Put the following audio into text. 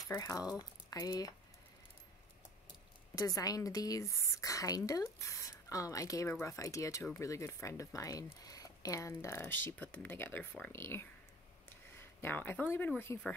For Hell. I designed these kind of. I gave a rough idea to a really good friend of mine, and she put them together for me. Now, I've only been working for